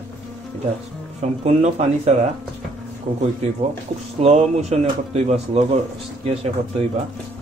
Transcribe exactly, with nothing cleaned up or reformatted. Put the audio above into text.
এটা সম্পূর্ণ পানি ছাড়া কুক হইতে হইব। খুব স্লো মোশনে করতে হইবা, স্লো গ্যাসে করতে হইবা।